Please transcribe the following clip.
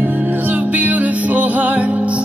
Of beautiful hearts.